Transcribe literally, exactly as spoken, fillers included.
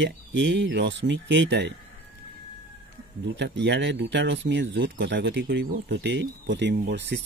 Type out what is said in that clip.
এই ৰশ্মি কেইটাই দুটা, ইয়াৰে দুটা ৰশ্মিয়ে য'ত কটাকটি কৰিব, ত'তেই প্ৰতিবিম্বৰ সৃষ্টি।